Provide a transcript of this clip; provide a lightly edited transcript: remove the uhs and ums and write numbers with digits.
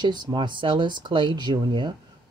Marcellus Clay Jr.